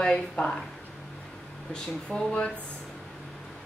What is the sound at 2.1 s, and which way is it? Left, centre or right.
Speech, left.